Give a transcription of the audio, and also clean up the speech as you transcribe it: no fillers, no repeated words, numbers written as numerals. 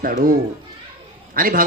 అని.